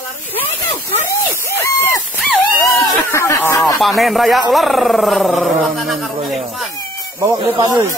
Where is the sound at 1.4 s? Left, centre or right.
Left.